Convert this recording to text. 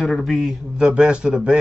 To be the best of the best.